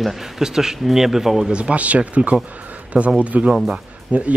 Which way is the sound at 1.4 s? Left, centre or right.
Right.